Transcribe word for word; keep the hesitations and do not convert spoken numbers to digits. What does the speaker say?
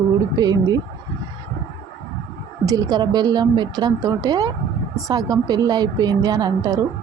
ఊడిపోయింది. జీలకర్ర బెల్లం పెట్టడంతో సగం పెళ్ళి అయిపోయింది అని అంటారు.